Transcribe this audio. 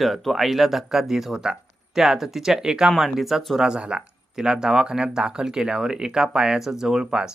तो आईला धक्का देत होता. त्यात तिच्या एका मांडीचा चुरा झाला. तिला दवाखान्यात दाखल केल्यावर एका पायाचं जवळपास.